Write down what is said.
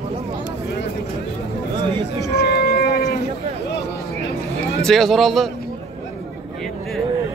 Nechaga so'raldi? 7.